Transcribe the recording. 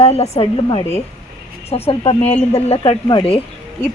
ಎಲ್ಲ ಸಡ್ಲು ಮಾಡಿ ಸ್ವಲ್ಪ ಸ್ವಲ್ಪ ಮೇಲಿಂದೆಲ್ಲ ಕಟ್ ಮಾಡಿ. ಈ.